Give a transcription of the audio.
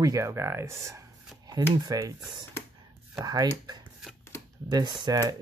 We go, guys. Hidden Fates. The hype. This set.